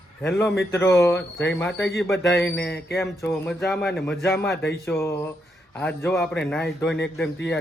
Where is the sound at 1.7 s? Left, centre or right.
Left.